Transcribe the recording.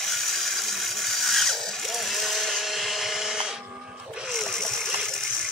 (no speech)